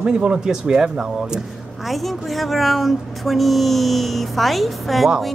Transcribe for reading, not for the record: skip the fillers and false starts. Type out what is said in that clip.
How many volunteers we have now, Olya? I think we have around 25, and we